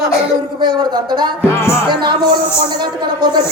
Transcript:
ఉరికిపోయి అంతడా. నా మొగుడు కొండగట్టు కాడ కొబ్బరి.